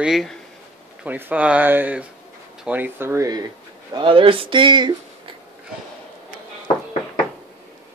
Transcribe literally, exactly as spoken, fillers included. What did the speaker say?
Three, twenty-five, twenty-three. Oh, there's Steve!